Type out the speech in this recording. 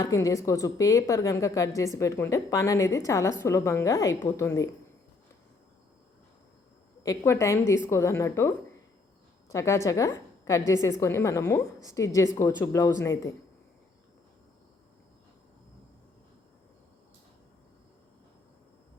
Marking చేసుకోవచ్చు. Paper కనుక cut చేసి పెట్టుకుంటే పని అనేది చాలా సులభంగా అయిపోతుంది, ఎక్కువ టైం తీసుకోదు అన్నట్టు. చకాచకా కట్ చేసేసుకొని మనము స్టిచ్ చేసుకోవచ్చు బ్లౌజ్ని అయితే.